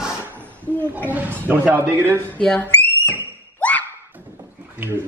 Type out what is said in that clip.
You want to see how big it is? Yeah.